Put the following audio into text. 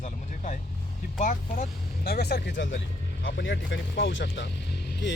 झालं म्हणजे काय, ही बाग परत नव्यासारखी चालू झाली. आपण या ठिकाणी पाहू शकता की.